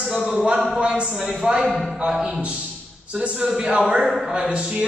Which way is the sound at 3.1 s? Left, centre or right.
Right.